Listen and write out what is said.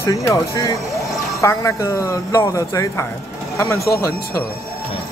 群友去帮那个漏的这一台，他们说很扯。